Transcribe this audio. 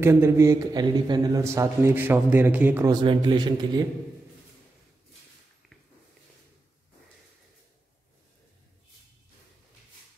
के अंदर भी एक LED panel और साथ में एक शॉप दे रखी है क्रॉस वेंटिलेशन के लिए।